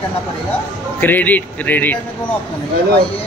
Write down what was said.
करना पड़ेगा। Credit, credit. में दोनों ऑप्शन है।